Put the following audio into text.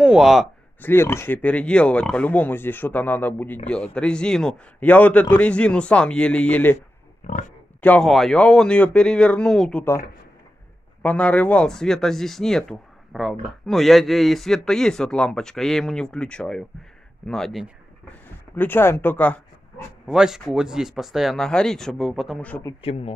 А следующее переделывать, по-любому здесь что-то надо будет делать. Резину, я вот эту резину сам еле-еле тягаю, а он ее перевернул тут, понарывал, света здесь нету, правда. Ну, и свет-то есть, вот лампочка, я ему не включаю на день. Включаем только Ваську, вот здесь постоянно горит, чтобы, потому что тут темно.